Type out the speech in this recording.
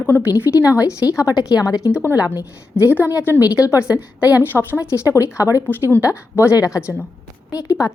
কোনো বেনিফিটই না হয়, সেই খাবারটা খেয়ে আমাদের কিন্তু কোনো লাভ নেই। যেহেতু আমি একজন মেডিকেল পার্সন, তাই আমি সবসময় চেষ্টা করি খাবারের পুষ্টিগুণটা বজায় রাখার জন্য। আমি একটি পাত্রে।